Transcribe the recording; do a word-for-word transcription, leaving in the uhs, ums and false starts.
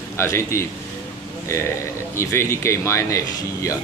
A gente, é, em vez de queimar energia.